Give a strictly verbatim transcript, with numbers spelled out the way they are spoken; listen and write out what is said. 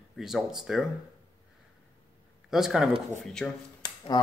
results there. That's kind of a cool feature.